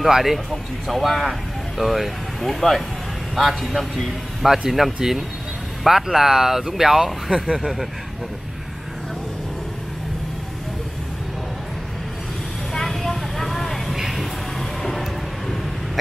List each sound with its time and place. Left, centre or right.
0.1 s a man's voice: centre
7.5 s a man's voice: centre
12.7 s vehicle: centre
13.9 s music: centre
14.8 s a sound: centre